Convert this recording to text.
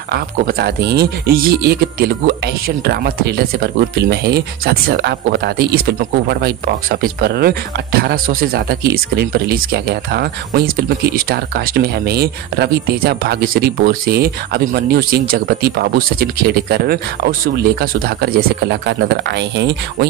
आपको बता दें ये एक तेलुगु action drama thriller से भरपूर फिल्म है। साथ ही साथ आपको बता दें इस फिल्म को world wide box office पर 1800 से ज़्यादा की स्क्रीन पर रिलीज किया गया था। वहीं इस फिल्म की स्टार कास्ट में हमें रवि तेजा, भाग्यश्री बोरसे, अभिमन्यु सिंह, जगपति बाबू, सचिन खेड़ेकर और शुभलेखा सुधाकर जैसे कलाकार नजर आए हैं। वहीं।